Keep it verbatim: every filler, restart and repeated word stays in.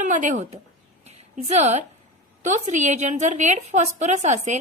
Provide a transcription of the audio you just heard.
मध्ये होतं. जर तोच रिएजंट जर रेड फॉस्फरस असेल.